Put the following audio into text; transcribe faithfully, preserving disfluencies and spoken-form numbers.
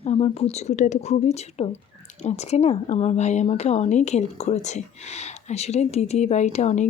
আমার পুচকুটা তো খুবই ছোটো। আজকে না আমার ভাই আমাকে অনেক হেল্প করেছে। আসলে দিদির বাড়িটা অনেক।